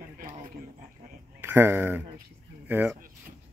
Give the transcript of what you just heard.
Got a dog in the back of it. Yeah.